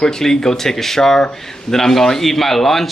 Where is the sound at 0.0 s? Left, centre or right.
Centre.